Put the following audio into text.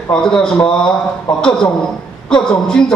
啊，这个什么啊，各种军种。